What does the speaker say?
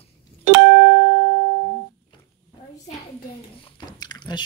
Or is that a dinner?